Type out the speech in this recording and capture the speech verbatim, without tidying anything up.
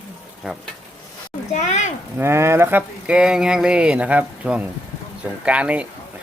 ครับ จ้าง นะแล้วครับแกงแห้งเล่นะครับ ช่วงสงกรานต์นี้